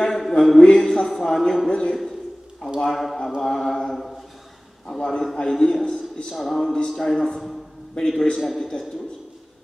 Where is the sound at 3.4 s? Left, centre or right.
Centre.